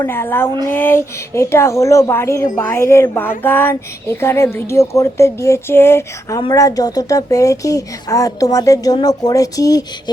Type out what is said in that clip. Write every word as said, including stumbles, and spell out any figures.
Allow নেই। এটা হলো বাড়ির বাইরের বাগান, এখানে ভিডিও করতে দিয়েছে। আমরা যতটা পেরেছি আর তোমাদের জন্য করেছি।